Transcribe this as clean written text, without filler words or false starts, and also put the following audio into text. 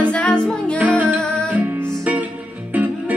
As manhãs.